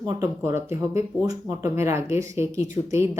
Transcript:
Mortem করাতে হবে। পোস্টমর্টমের আগে সে কিছুতেই।